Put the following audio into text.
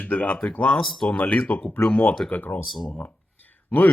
9 клас, то на літо куплю мотика кросового. Ну і